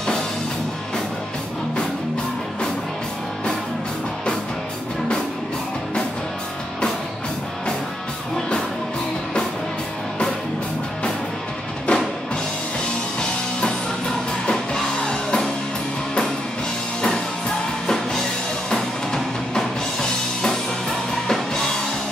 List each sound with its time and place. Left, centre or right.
11.9 s music: left
13.2 s music: centre
17.8 s music: centre